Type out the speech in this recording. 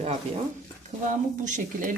Rabia. Kıvamı bu şekilde.